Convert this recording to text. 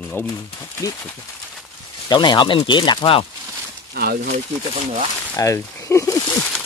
Ung hết biết rồi. Chỗ này hổm em chỉ em đặt phải không? Ờ, hơi chia cho phân nữa. Ừ.